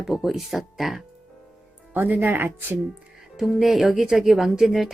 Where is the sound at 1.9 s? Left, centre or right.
Right.